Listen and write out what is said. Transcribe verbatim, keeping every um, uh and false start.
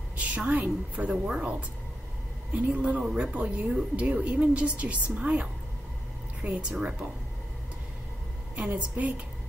Shine for the world. Any little ripple you do, even just your smile, creates a ripple. And it's big.